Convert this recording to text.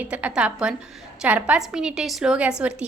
तर आता आपण 4-5 मिनिटे स्लो गॅसवरती.